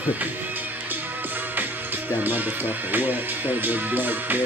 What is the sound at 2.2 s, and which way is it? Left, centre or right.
Music, right.